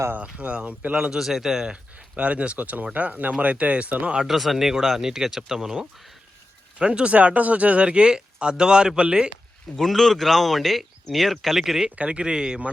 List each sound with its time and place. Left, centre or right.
0.2 s speech: right
0.9 s speech: centre
1.7 s speech: right
4.3 s speech: centre
6.7 s speech: right
9.7 s speech: centre
11.9 s speech: right